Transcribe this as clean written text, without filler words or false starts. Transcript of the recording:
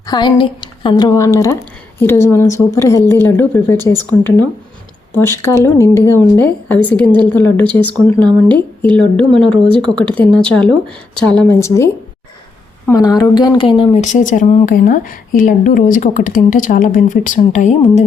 Hi అండి, అందరూ బాగున్నారా? ఈరోజు మనం super healthy laddu prepare చేసుకుంటున్నాం. పోషకాలు నిండుగా ఉండే అవిసె గింజలతో లడ్డు చేసుకుంటున్నామండి. ఈ లడ్డు మనం రోజుకి ఒకటి తిన్నా చాలు, చాలా మంచిది. మన ఆరోగ్యానికైనా మెరిసే చర్మంకైనా ఈ లడ్డు రోజుకి ఒకటి తింటే చాలా బెనిఫిట్స్ ఉంటాయి. ముందుగా